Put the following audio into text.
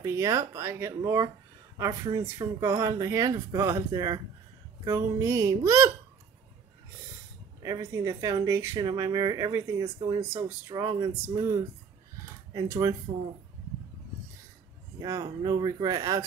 Yep, I get more offerings from God, the hand of God there. Go me. Woo! Everything, the foundation of my marriage, everything is going so strong and smooth and joyful. Yeah, no regret.